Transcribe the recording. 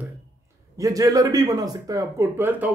ये जेलर भी बना सकता है आपको। 12,000।